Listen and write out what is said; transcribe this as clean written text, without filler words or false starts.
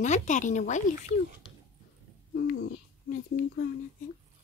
Not that in a while, have you? Hasn't been grown, has it?